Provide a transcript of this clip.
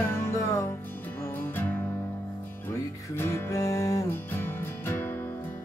End of the road where you're creeping.